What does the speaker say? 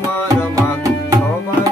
Marma.